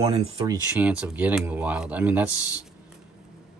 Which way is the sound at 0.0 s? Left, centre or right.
Right.